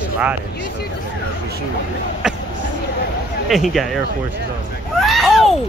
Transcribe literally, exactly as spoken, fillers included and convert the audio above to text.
Sliding. And he got Air Forces on. Oh!